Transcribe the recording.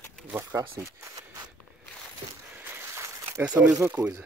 Vai ficar assim. Essa mesma coisa.